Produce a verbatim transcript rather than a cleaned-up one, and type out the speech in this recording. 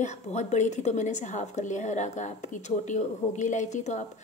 बहुत बड़ी थी तो मैंने इसे हाफ कर लिया है, और अगर आपकी छोटी होगी इलायची तो आप।